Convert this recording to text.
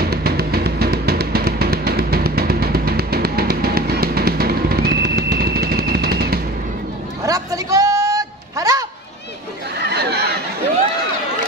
Harap sa likod! Harap!